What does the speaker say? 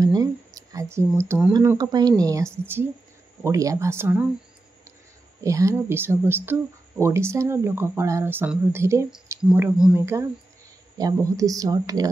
ମାନେ, ଆଜି ମୁଁ ତୁମମାନଙ୍କ ପାଇଁ ନେଇ ଆସିଛି ଓଡ଼ିଆ ଭାଷଣ। ଏହାର ବିଷୟବସ୍ତୁ ଓଡ଼ିଶାର ଲୋକକଳାର ସମୃଦ୍ଧିରେ ମୋର ଭୂମିକା। ଏହା ବହୁତ ସର୍ଟରେ।